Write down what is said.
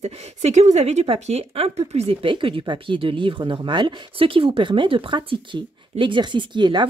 C'est que vous avez du papier un peu plus épais que du papier de livre normal, ce qui vous permet de pratiquer l'exercice qui est là.